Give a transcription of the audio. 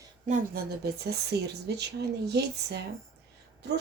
Нам знадобиться сир звичайний, яйце,